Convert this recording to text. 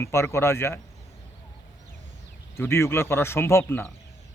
Temper করা যায়। যদি ওগুলো করা সম্ভব না,